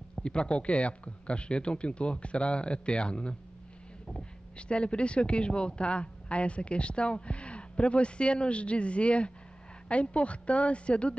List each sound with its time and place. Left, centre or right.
0.1 s a woman's voice: left